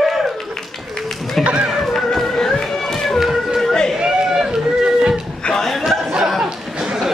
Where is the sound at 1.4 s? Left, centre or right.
Right.